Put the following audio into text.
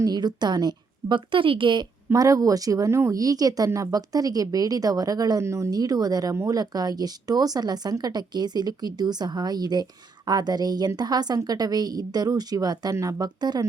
ನೀಡುತ್ತಾನೆ. ಭಕ್ತರಿಗೆ ಮರಗುವ ಶಿವನು ಹೀಗೆ ತನ್ನ ಭಕ್ತರಿಗೆ ಬೇಡಿದ ವರಗಳನ್ನು ನೀಡುವುದರ ಮೂಲಕ ಎಷ್ಟೋ ಸಲ ಸಂಕಟಕ್ಕೆ ಸಿಲುಕಿದ್ದು ಸಹ ಇದೆ. ಆದರೆ ಎಂತಹ ಸಂಕಟವೇ ಇದ್ದರೂ ಶಿವ ತನ್ನ ಭಕ್ತರನ್ನು.